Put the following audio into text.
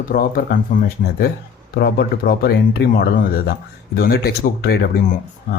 Proper confirmation இது, proper to proper entry மாடலும் இது தான். இது வந்து text book trade அப்படிம்போம்.